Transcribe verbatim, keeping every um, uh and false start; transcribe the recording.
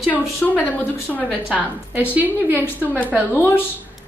Pëlqeu shumë edhe m'u duk shumë e veçantë. E shihni, vjen kështu me pellush.